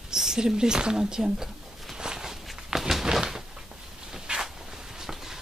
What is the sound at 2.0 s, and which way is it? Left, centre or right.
Walk, centre.